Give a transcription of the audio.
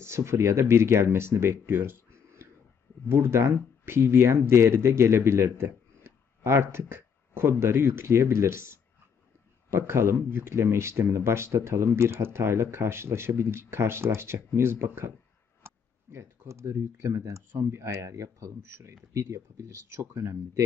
0 ya da 1 gelmesini bekliyoruz. Buradan PWM değeri de gelebilirdi. Artık kodları yükleyebiliriz. Bakalım, yükleme işlemini başlatalım. Bir hatayla karşılaşacak mıyız bakalım. Evet, kodları yüklemeden son bir ayar yapalım. Şurayı da 1 yapabiliriz. Çok önemli değil.